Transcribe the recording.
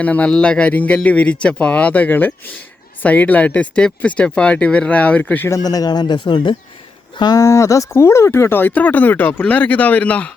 തന്നെ നല്ല കരിങ്കല്ല് വിരിച്ച പാതകൾ, സൈഡിലായിട്ട് സ്റ്റെപ്പ് സ്റ്റെപ്പായിട്ട് ഇവരുടെ ആ ഒരു കൃഷിയിടം തന്നെ കാണാൻ രസമുണ്ട്. ആ അതാ സ്കൂള് വിട്ടു കേട്ടോ, ഇത്ര പെട്ടെന്ന് വിട്ടോ. പിള്ളേരൊക്കെ ഇതാ വരുന്ന.